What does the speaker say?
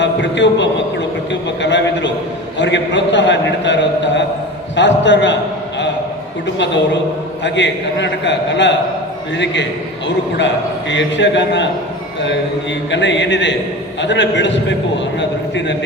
ಪ್ರತಿಯೊಬ್ಬ ಮಕ್ಕಳು, ಪ್ರತಿಯೊಬ್ಬ ಕಲಾವಿದರು ಅವರಿಗೆ ಪ್ರೋತ್ಸಾಹ ನೀಡ್ತಾ ಇರುವಂತಹ ಸಾಸ್ತಾನ ಆ ಕುಟುಂಬದವರು, ಹಾಗೆ ಕರ್ನಾಟಕ ಕಲಾ ವೇದಿಕೆ ಅವರು ಕೂಡ ಈ ಯಕ್ಷಗಾನ ಈ ಕಲೆ ಏನಿದೆ ಅದನ್ನು ಬೆಳೆಸಬೇಕು ಅನ್ನೋ ದೃಷ್ಟಿನಲ್ಲಿ.